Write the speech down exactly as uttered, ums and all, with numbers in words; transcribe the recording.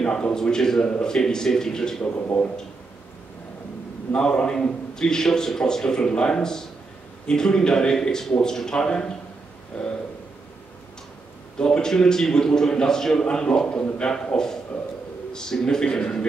Knuckles, which is a, a fairly safety critical component. Um, now running three shifts across different lines, including direct exports to Thailand. Uh, the opportunity with Auto Industrial unlocked on the back of uh, significant